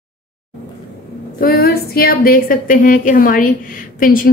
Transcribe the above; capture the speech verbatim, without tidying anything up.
तो व्यूअर्स, ये आप देख सकते हैं कि हमारी फिनिशिंग।